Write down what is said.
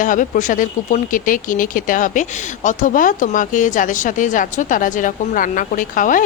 হবে, প্রসাদের কুপন কেটে কিনে খেতে হবে, অথবা তোমাকে যাদের সাথে যাচ্ছ তারা যেরকম রান্না করে খাওয়ায়।